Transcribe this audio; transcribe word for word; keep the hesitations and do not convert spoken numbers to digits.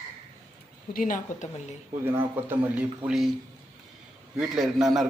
புதினா, கொத்தமல்லி. புதினா, கொத்தமல்லி, புளி, வீட்டில் என்னென்ன.